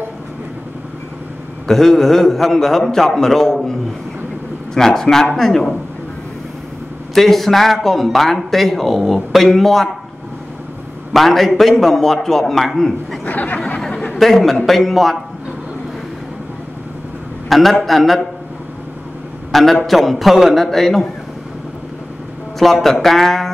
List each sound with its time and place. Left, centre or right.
1.7 s a man's voice: centre
4.7 s a man's voice: centre
7.2 s a man's voice: centre
11.1 s a man's voice: centre
13.2 s speech: left
13.7 s a sound: centre
14.1 s a man's voice: centre
17.5 s a man's voice: centre
19.5 s a man's voice: centre
22.6 s a man's voice: centre